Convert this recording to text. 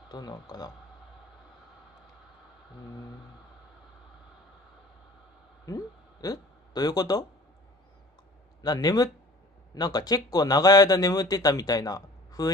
どうなんかな。んえ、どういうこと？なんか結構長い間眠ってたみたいな雰